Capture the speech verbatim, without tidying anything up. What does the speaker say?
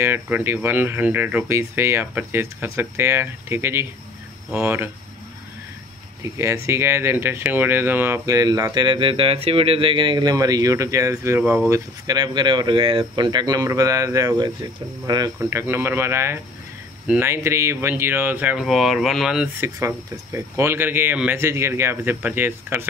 Twenty one hundred rupees पे ही आप purchase कर सकते हैं, ठीक है जी। और ठीक है, ऐसी guys interesting videos हम आपके लिए लाते रहते हैं। तो ऐसी वीडियो देखने के लिए हमारे यूट्यूब चैनल स्पीकर बाबू को सब्सक्राइब करें। और guys contact number बता देते हैं, हमारा कॉन्टैक्ट नंबर हमारा है nine three one zero seven four one one six one. तो इस पर कॉल करके या मैसेज करके आप इसे परचेज़ कर सकते।